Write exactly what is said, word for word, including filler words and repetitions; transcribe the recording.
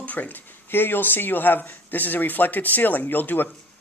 Blueprint. Here you'll see you'll have, this is a reflected ceiling. You'll do a